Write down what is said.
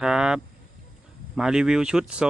ครับ มารีวิวชุดโซ